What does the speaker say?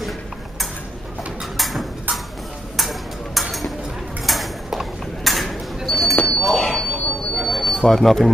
5-0.